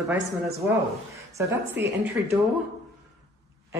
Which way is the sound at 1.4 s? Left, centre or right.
Centre.